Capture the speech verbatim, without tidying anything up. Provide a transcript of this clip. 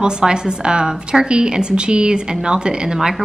Slices of turkey and some cheese and melt it in the microwave.